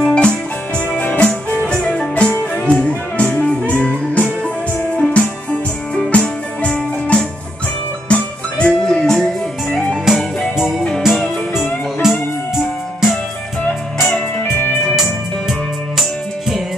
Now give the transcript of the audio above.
Yeah, yeah, yeah. Yeah, yeah, yeah. Oh, whoa, whoa, whoa. You can't.